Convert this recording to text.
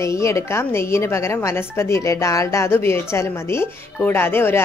നെയ്യ് എടുക്കാം. നെയ്യിന് പകരം വനസ്പതിയില്ലേ ഡാൽഡ, അത് ഉപയോഗിച്ചാലും മതി. കൂടാതെ ഒരു